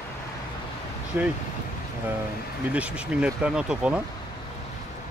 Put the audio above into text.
Şey, Birleşmiş Milletler, NATO falan.